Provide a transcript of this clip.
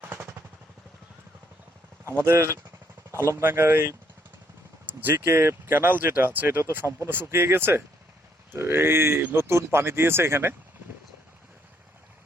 আমাদের আলমডাঙ্গার এই GK canal যেটা আছে, এটা তো সম্পূর্ণ শুকিয়ে গেছে। তো এই নতুন পানি দিয়েছে এখানে।